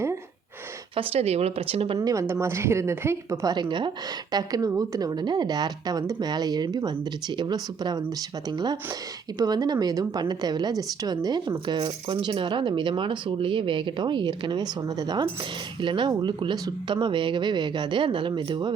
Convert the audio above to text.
First அது எவ்வளோ பிரச்சனை பண்ணி வந்த மாதிரி இருந்தது. இப்போ பாருங்கள், டக்குன்னு ஊற்றின உடனே அது டேரெக்டாக வந்து மேலே எழும்பி வந்துருச்சு. எவ்வளோ சூப்பராக வந்துருச்சு பார்த்தீங்களா? இப்போ வந்து நம்ம எதுவும் பண்ண தேவையில்லை. ஜஸ்ட்டு வந்து நமக்கு கொஞ்ச நேரம் அந்த மிதமான சூட்லேயே வேகட்டும். ஏற்கனவே சொன்னது தான். இல்லைன்னா உள்ளுக்குள்ளே சுத்தமாக வேகவே வேகாது. அதனால் மெதுவாக.